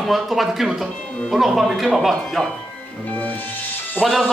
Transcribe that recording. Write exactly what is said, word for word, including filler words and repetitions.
Wọn tó bá ti kírun tán, Ọlọ́run bá mi ké bàbá àti ìyá mi. Ọba jẹ́.